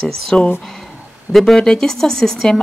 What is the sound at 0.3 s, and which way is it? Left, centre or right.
Speech, centre.